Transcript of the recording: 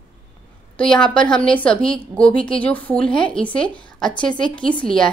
तो यहाँ पर हमने सभी गोभी के जो फूल हैं इसे अच्छे से किस लिया।